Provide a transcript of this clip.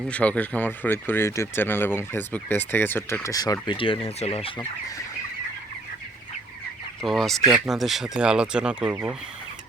শখের খামার Faridpur YouTube channel এবং ফেসবুক পেজ থেকে ছোট্ট একটা শর্ট ভিডিও নিয়ে চলে আসলাম। তো আজকে আপনাদের সাথে আলোচনা করব।